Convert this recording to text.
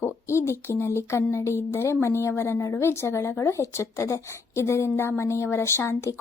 ಈ ದಿಕ್ಕಿನಲ್ಲಿ ಕನ್ನಡಿ ಇದ್ದರೆ ಮನೆಯವರ ನಡುವೆ ಜಗಳಗಳು ಹೆಚ್ಚುತ್ತದೆ. ಇದರಿಂದ ಮನೆಯವರ ಶಾಂತಿ.